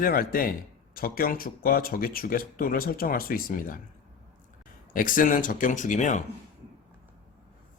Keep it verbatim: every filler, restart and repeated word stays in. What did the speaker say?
실행할 때 적경축과 적위축의 속도를 설정할 수 있습니다. X는 적경축이며.